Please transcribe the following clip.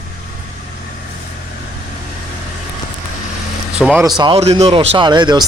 ಸುಮಾರು 1200 ವರ್ಷ ಹಳೆಯ ದೇವಸ್ಥಾನ.